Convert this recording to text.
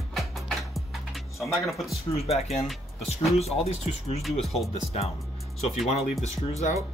So I'm not gonna put the screws back in. The screws, all these two screws do is hold this down. So if you wanna leave the screws out,